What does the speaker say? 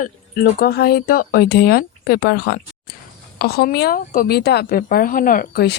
লোকসাহিত্য অধ্যয়ন পেপাৰখন। অসমীয়া কবিতা পেপাৰখনৰ কুৱেশ্যন।